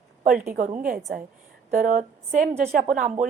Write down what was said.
पलटी करून घ्यायचं आहे. तर सेम जशी आपण आंबोळी.